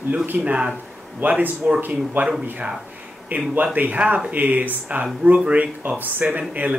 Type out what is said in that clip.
Looking at what is working, what do we have? And what they have is a rubric of 7 elements.